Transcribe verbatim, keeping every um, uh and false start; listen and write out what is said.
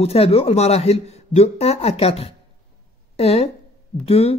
تابعوا المراحل de un à quatre، un، deux.